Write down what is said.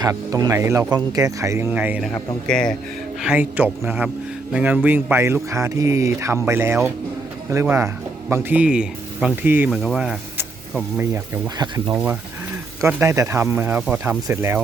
ขัดตรงไหนเราก็ต้องแก้ไขยังไงนะครับ ต้องแก้ให้จบนะครับไม่งั้นวิ่งไปลูกค้าที่ทำไปแล้ว ก็เรียกว่าบางที่เหมือนกับว่า ก็ไม่อยากจะว่ากันเนาะว่า ก็ได้แต่ทำนะครับ พอทำเสร็จแล้ว